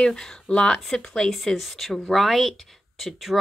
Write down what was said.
Lots of places to write, to draw.